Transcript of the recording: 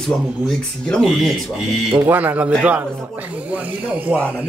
wa mũndũ ex, kĩla mũndũ nĩ ex wa mũndũ. Ũkwananga mĩtwaano. Wesa kuona mũndũ wamina ũtwaana,